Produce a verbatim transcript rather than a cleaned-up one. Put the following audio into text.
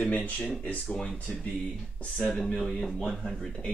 Dimension is going to be seven million one hundred eighty.